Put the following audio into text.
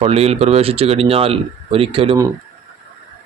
പള്ളിയിൽ പ്രവേശിച്ചു കഴിഞ്ഞാൽ ഒരിക്കലും.